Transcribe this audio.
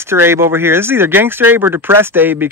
Abe over here. This is either Gangster Abe or Depressed Abe.